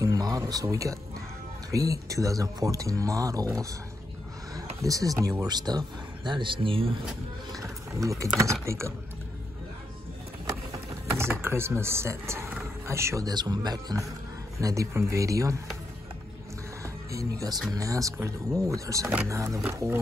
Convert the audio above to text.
Model. So we got three 2014 models. This is newer stuff. That is new. Look at this pickup. This is a Christmas set. I showed this one back in a different video. And you got some NASCAR. Ooh, there's another.